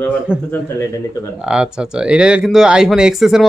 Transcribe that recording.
ব্যবহার করতে চান, তাহলে এটা নিতে পারেন। আচ্ছা, এটা কিন্তু আইফোন এক্সএস এর।